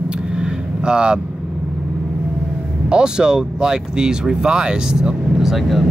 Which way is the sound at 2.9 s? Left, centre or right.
Centre.